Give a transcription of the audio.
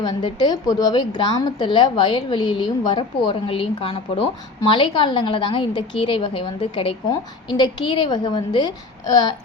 வந்துட்டு பொதுவாகவே கிராமத்தில் வயல்வெளியிலையும் வரப்பு ஓரங்கள்லையும் காணப்படும். மழை காலங்களில் தாங்க இந்த கீரை வகை வந்து கிடைக்கும். இந்த கீரை வகை வந்து.